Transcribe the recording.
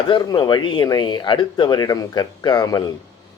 அதர்ம வழியினை அடுத்தவரிடம் கற்காமல்.